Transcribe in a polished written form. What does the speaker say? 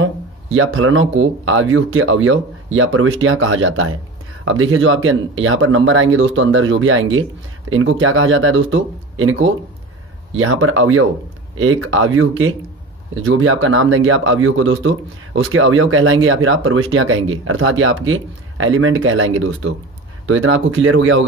या फलनों को आव्यूह के अवयव या प्रविष्टियां कहा जाता है। अब देखिए जो आपके यहाँ पर नंबर आएंगे दोस्तों, अंदर जो भी आएंगे, तो इनको क्या कहा जाता है दोस्तों, इनको यहाँ पर अवयव, एक आव्यूह के जो भी आपका नाम देंगे आप अवयव को दोस्तों, उसके अवयव कहलाएंगे या फिर आप प्रविष्टियां कहेंगे, अर्थात ये आपके एलिमेंट कहलाएंगे दोस्तों। तो इतना आपको क्लियर हो गया होगा।